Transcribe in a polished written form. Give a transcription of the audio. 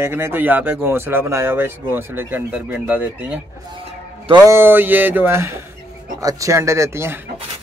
एक ने तो यहाँ पे घोंसला बनाया हुआ है, इस घोंसले के अंदर भी अंडा देती हैं। तो ये जो है अच्छे अंडे देती हैं।